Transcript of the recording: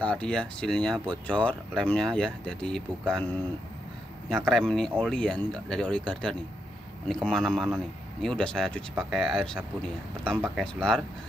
Tadi ya silnya bocor, lemnya ya, jadi bukan minyak rem, ini oli ya, dari oli gardan nih. Ini kemana-mana nih. Ini udah saya cuci pakai air sabun ya. Pertama pakai solar.